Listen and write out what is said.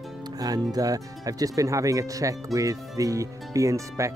And I've just been having a check with the Bee Inspect.